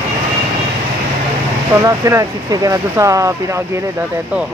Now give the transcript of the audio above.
So lahat sila nagsiksikan na doon sa pinakagilid at ito.